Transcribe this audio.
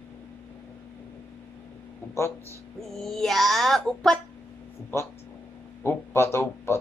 Uppåt. Ja, uppåt. Uppåt. Uppåt och uppåt.